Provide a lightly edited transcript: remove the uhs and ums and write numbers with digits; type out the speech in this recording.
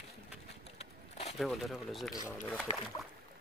راغله راغله زر راغله.